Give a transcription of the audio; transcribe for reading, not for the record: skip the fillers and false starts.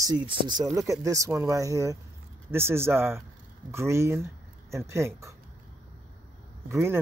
Seeds too. So look at this one right here. This is green and pink. Green and